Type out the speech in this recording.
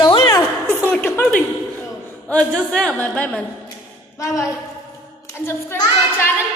Oh yeah, it's recording. Oh, just say bye bye, man. Bye bye. And subscribe to our channel.